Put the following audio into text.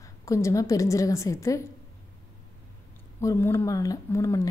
கொஞ்சமாக பெருஞ்சீரகம் சேர்த்து ஒரு 3 மணி.